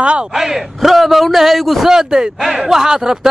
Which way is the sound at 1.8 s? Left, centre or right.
Centre.